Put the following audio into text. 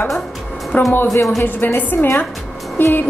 Promover um rejuvenescimento e